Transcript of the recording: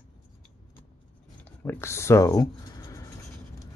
Like so.